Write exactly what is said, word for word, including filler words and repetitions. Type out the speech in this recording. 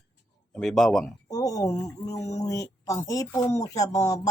May bawang. Oo, yung hi- panghipo mo sa mga.